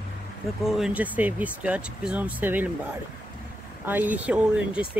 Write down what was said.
Yok, o önce sevgi istiyor. Azıcık biz onu sevelim bari. Ay, o önce sevgi.